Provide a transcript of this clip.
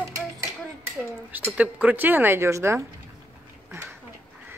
Что ты крутее найдешь, да?